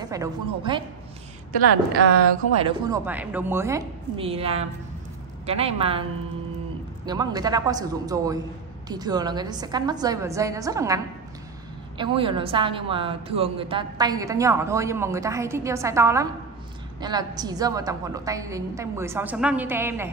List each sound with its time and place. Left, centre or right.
0.0 s a woman's voice: centre
2.6 s a woman's voice: centre
7.1 s a woman's voice: centre
12.0 s a woman's voice: centre